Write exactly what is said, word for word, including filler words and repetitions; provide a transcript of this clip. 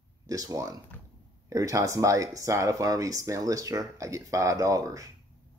This one. Every time somebody sign up for me, Spinlister, I get five dollars.